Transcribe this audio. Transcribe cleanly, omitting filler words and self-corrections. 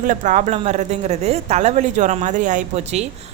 Problem வர்றதுங்கிறது தலைவலி ஜுரம் மாதிரி ஆகிப்போச்சு.